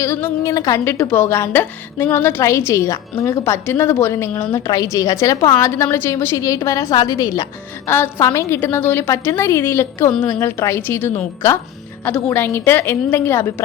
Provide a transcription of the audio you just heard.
ഇതൊന്നും ഇങ്ങനെ കണ്ടിട്ട് പോകാണ്ട് നിങ്ങളൊന്ന് ട്രൈ ചെയ്യുക. നിങ്ങൾക്ക് പറ്റുന്നത് പോലെ നിങ്ങളൊന്ന് ട്രൈ ചെയ്യുക. ചിലപ്പോൾ ആദ്യം നമ്മൾ ചെയ്യുമ്പോൾ ശരിയായിട്ട് വരാൻ സാധ്യതയില്ല. സമയം കിട്ടുന്നത് പോലെ പറ്റുന്ന രീതിയിലൊക്കെ ഒന്ന് നിങ്ങൾ ട്രൈ ചെയ്ത് നോക്കുക. അതുകൂടാഞ്ഞിട്ട് എന്തെങ്കിലും അഭിപ്രായം.